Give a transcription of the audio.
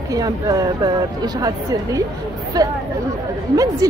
القيام بالاجهاض السري في المنزل.